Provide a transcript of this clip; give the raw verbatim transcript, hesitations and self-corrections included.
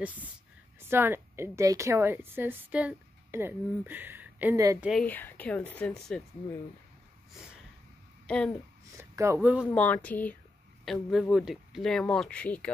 The sun daycare assistant and the, and the daycare assistant's moon. And got little Monty and little Grandma Chica.